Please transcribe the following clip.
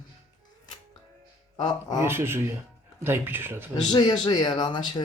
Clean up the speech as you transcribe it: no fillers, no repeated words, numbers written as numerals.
O, o. Jeszcze żyje. Daj pić na to. Żyje, żyje, ale ona się